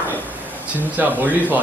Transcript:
진짜 멀리서.